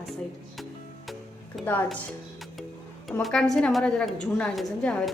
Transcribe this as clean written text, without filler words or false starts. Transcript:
Side કદાચ. મકાન છે ને અમારા જરાક જૂના છે, સમજ્યા? હવે.